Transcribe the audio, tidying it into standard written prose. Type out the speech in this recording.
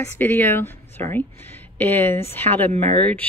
Last video, sorry, is how to merge